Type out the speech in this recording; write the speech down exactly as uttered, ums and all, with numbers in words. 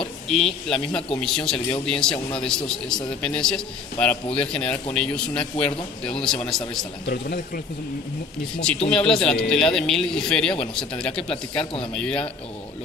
Y la misma comisión se le dio audiencia a una de estos, estas dependencias para poder generar con ellos un acuerdo de dónde se van a estar instalando. Pero van a dejar los mismos, mismos Si tú me hablas de la totalidad de mil y feria, bueno, se tendría que platicar con la mayoría o